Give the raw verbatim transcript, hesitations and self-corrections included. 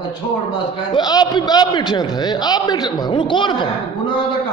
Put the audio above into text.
छोड़ बस। आप ही आप बैठे थे, आप बैठे हुन कौन पर गुनाह दा।